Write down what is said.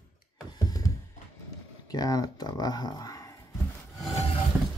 Käännetään vähän.